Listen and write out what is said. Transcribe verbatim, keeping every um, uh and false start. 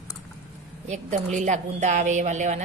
એકદમ લીલા ગુંદા આવે એવા લેવાના.